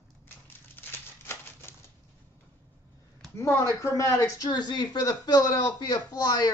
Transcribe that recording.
Monochromatics jersey for the Philadelphia Flyers.